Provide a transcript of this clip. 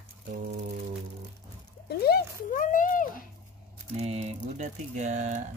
Tuh. Ini gimana? Nih, udah 3.